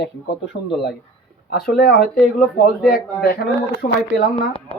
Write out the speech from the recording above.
দেখেন কত সুন্দর লাগে। আসলে হয়তো এগুলো ফলস দিয়ে দেখানোর মতো সময় পেলাম না।